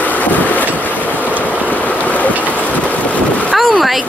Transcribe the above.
Oh my